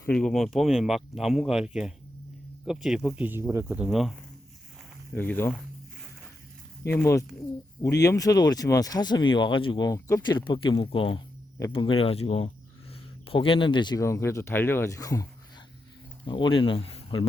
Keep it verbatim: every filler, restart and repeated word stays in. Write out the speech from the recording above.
그리고 뭐 보면 막 나무가 이렇게 껍질이 벗겨지고 그랬거든요. 여기도 이게 뭐 우리 염소도 그렇지만 사슴이 와가지고 껍질을 벗겨 먹고 몇 번 그래가지고 포기했는데 지금 그래도 달려가지고 올해는 얼마.